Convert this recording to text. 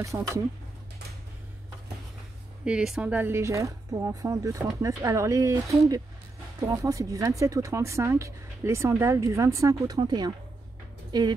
Centimes. Et les sandales légères pour enfants 2,39. Alors les tongs pour enfants c'est du 27 au 35, les sandales du 25 au 31. Et les